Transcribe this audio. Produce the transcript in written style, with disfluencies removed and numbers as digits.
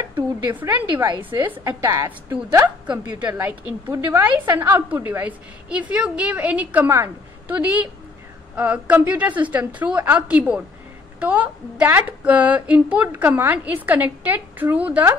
Two different devices attached to the computer, like input device and output device. If you give any command to the computer system through a keyboard, so that input command is connected through the